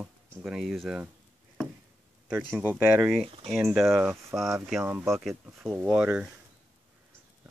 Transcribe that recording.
I'm going to use a 13-volt battery and a 5-gallon bucket full of water.